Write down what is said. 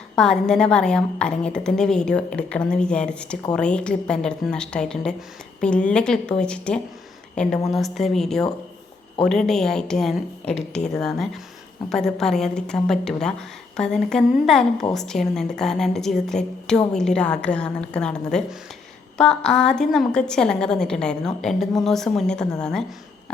അപ്പോൾ ആദ്യം തന്നെ പറയാം, അരങ്ങേറ്റത്തിന്റെ വീഡിയോ എടുക്കണമെന്ന് വിചാരിച്ചിട്ട് കുറേ ക്ലിപ്പ് എന്റെ അടുത്ത് നഷ്ടമായിട്ടുണ്ട്. അപ്പോൾ ഇല്ല ക്ലിപ്പ് വെച്ചിട്ട് 2-3 ദിവസത്തെ വീഡിയോ ഒരു ഡേ ആയിട്ട് ഞാൻ എഡിറ്റ് ചെയ്തതാണ്. അപ്പോൾ അത് പറയാതിരിക്കാൻ പറ്റില്ല. അപ്പോൾ അതെനിക്ക് എന്തായാലും പോസ്റ്റ് ചെയ്യണമെന്നുണ്ട്. കാരണം എന്റെ ജീവിതത്തിലെ ഏറ്റവും വലിയൊരു ആഗ്രഹമാണ് എനിക്ക് നടന്നത്. അപ്പോൾ ആദ്യം നമുക്ക് ചിലങ്ക തന്നിട്ടുണ്ടായിരുന്നു, 2-3 ദിവസം മുന്നേ തന്നതാണ്.